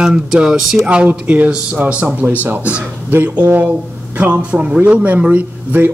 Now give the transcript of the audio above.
And cout is someplace else. They all come from real memory. They